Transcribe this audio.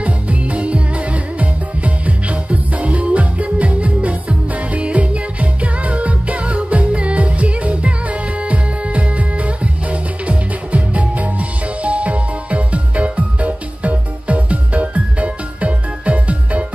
Dia. Hapus semua kenangan bersama dirinya. Kalau kau benar cinta.